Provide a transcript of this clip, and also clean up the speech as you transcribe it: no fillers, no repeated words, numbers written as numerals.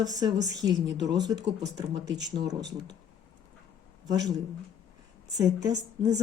Все, ви схильні до розвитку посттравматичного розладу. Важливо, цей тест не